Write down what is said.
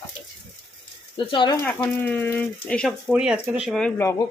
তো চলো এখন এইসব করি, আজকে তো সেভাবে ব্লগও।